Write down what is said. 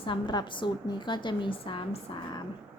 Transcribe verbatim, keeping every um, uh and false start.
สำหรับสูตรนี้ก็จะมี สาม สาม